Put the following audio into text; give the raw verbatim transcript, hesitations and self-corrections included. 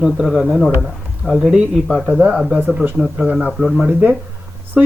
ಪ್ರಶ್ನೋತ್ತರಗಳನ್ನು ನೋಡೋಣ. ಆಲ್ರೆಡಿ ಈ ಪಾಠದ ಅಭ್ಯಾಸ ಪ್ರಶ್ನೋತ್ತರಗಳನ್ನು ಅಪ್ಲೋಡ್ ಮಾಡಿದ್ದೆ. ಸೊ.